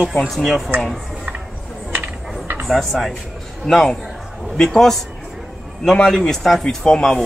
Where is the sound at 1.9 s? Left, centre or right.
Right.